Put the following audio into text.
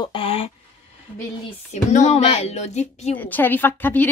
È bellissimo, non bello, di più. Cioè, vi fa capire.